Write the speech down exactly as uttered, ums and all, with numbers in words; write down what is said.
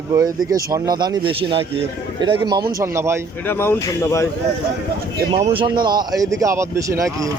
এদিকে স্বর্ণা ধানই বেশি নাকি? এটা কি মামুন স্বর্ণা ভাই? এটা মাউন্ট সন্ধ্যা ভাই। এই মামুন স্বর্ণার আ- এদিকে আবাদ বেশি নাকি?